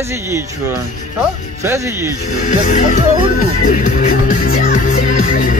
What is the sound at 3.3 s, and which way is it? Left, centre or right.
Music, left.